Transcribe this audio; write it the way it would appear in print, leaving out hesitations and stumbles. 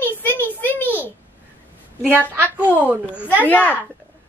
Sini, sini. Lihat aku. Zaza. Lihat.